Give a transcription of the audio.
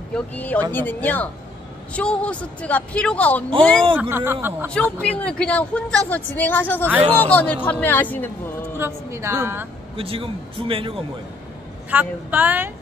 여기 언니는요, 쇼호스트가 필요가 없는 그래요? 쇼핑을 그냥 혼자서 진행하셔서 수억 원을 판매하시는 분. 부끄럽습니다. 그럼 그 지금 주 메뉴가 뭐예요? 닭발.